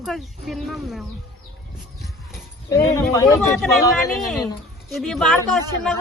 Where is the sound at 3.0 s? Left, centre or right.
Centre.